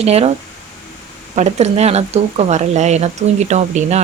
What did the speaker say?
நேரம் படுத்திருந்தேன், ஆனால் தூக்கம் வரலை. ஏன்னா தூங்கிட்டோம் அப்படின்னா.